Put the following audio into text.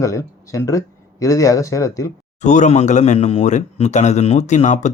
சென்று இறுதியாக சேலத்தில் சூரமங்கலம் என்னும் ஊரில் தனது 140.